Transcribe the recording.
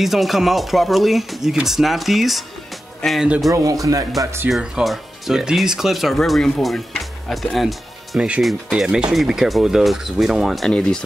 These don't come out properly, you can snap these and the grill won't connect back to your car. So these clips are very important at the end. Make sure you be careful with those because we don't want any of these to